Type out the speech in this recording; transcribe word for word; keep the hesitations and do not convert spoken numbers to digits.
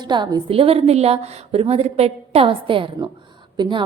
Whistle വരുന്നില്ല, ഒരുമാതിരി പെട്ട അവസ്ഥയായിരുന്നു. പിന്നെ.